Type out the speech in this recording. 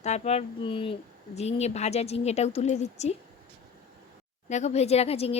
তারপর ঝিঙে ভাজা ঝিঙেটাও তুলে দিচ্ছি। দেখো ভেজে রাখা ঝিঙে।